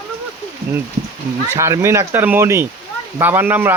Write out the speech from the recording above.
শারমিন আক্তার মনি, বাবার নাম।